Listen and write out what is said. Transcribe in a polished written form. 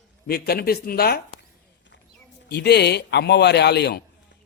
మీకు కనిపిస్తుందా? ఇదే అమ్మవారి ఆలయం.